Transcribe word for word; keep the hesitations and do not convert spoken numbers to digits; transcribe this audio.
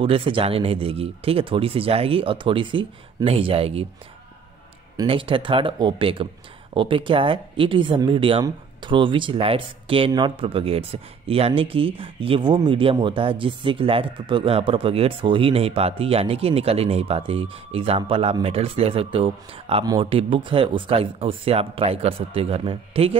पूरे से जाने नहीं देगी, ठीक है, थोड़ी सी जाएगी और थोड़ी सी नहीं जाएगी। नेक्स्ट है third OPEC. OPEC क्या है? It is a medium through which lights can not propagates, यानी कि ये वो मीडियम होता है जिससे कि लाइट प्रोपोगेट्स हो ही नहीं पाती, यानी कि निकल ही नहीं पाती। एग्जाम्पल आप मेटल्स ले सकते हो, आप मोटी बुक है उसका उससे आप ट्राई कर सकते हो घर में, ठीक है।